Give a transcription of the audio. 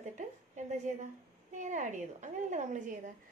എന്നിട്ട് എന്താ ചെയ്താ? നേരെ ആഡ് ചെയ്തു. അങ്ങനെയല്ലേ നമ്മൾ ചെയ്തത്?